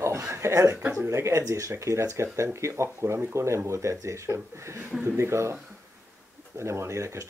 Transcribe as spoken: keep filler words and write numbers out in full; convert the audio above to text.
A, ellenkezőleg edzésre kéreckedtem ki akkor, amikor nem volt edzésem. Tudnék, a, nem olyan érdekes.